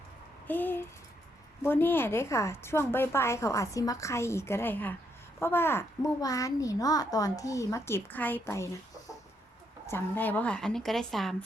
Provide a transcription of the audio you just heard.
เอ๊ะ บ่แน่เด้ค่ะ ช่วงบ่ายๆ เขาอาจสิมาไข่อีกก็ได้ค่ะ เพราะว่าเมื่อวานนี่เนาะ ตอนที่มาเก็บไข่ไปนะ จำได้บ่ค่ะ อันนี้ก็ได้สาม